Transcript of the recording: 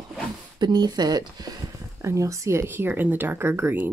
beneath it, and you'll see it here in the darker green.